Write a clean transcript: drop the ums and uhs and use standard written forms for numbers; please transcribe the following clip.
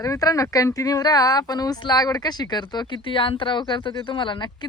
तर मित्रांनो, कंटिन्यू राहा. आपण ऊस लागवड कशी करतो, किती अंतरावर करतो ते तुम्हाला नक्की.